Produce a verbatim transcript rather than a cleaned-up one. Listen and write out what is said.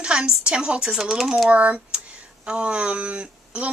Sometimes Tim Holtz is a little more, um, a little